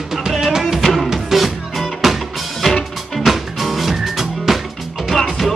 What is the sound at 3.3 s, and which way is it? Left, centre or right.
Music, centre.